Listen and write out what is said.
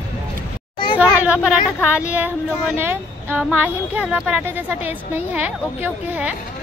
तो हलवा पराठा खा लिया है हम लोगों ने। माहिम के हलवा पराठे जैसा टेस्ट नहीं है, ओके ओके है।